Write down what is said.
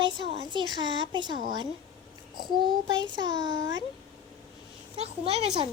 ไปสอนสิคะไปสอน ครูไปสอน ถ้าครูไม่ไปสอน